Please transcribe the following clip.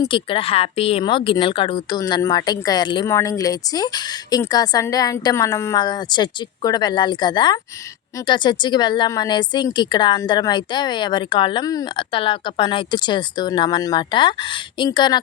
ఇంక ఇక్కడ హ్యాపీ ఏమో గిన్నెలు కడుగుతూ ఉందన్నమాట. ఇంకా ఎర్లీ మార్నింగ్ లేచి ఇంకా సండే అంటే మనం చర్చికి కూడా వెళ్ళాలి కదా, ఇంకా చర్చికి వెళ్దాం అనేసి ఇంక ఇక్కడ అందరం అయితే ఎవరి కాళ్ళం తలా ఒక పని అయితే చేస్తూ ఉన్నాం అనమాట. ఇంకా నాకు.